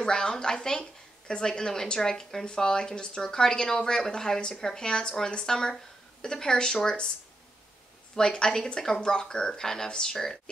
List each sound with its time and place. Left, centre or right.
0.0 s a woman's voice: centre
8.2 s a woman's voice: left